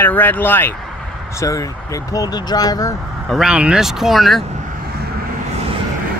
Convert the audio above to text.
A red light. So they pulled the driver around this corner.